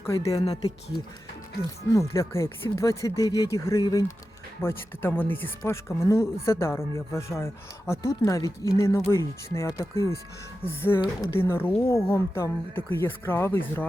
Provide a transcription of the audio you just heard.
Йде на такі, ну, для кексів 29 гривень. Бачите, там вони зі шпажками, ну, за даром, я вважаю. А тут навіть і не новорічний, а такий ось з одинорогом, там такий яскравий, з